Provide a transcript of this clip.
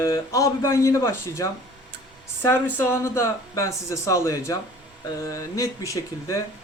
Abi ben yeni başlayacağım. Servis ağını da ben size sağlayacağım. Net bir şekilde.